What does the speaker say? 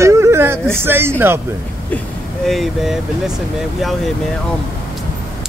You didn't have to say nothing. Hey, man, but listen, man, we out here, man.